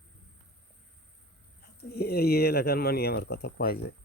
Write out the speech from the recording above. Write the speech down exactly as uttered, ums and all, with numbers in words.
এই এলাকার মানে আমার কথা কয় যে।